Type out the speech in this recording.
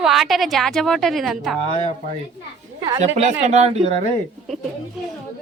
Water Jaja water ఇదంతా. చెప్పులు వేసుకొని రా రే.